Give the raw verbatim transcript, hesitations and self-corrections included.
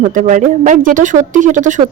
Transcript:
হতে পারে, বাট যেটা সত্যি সেটা তো সত্যি।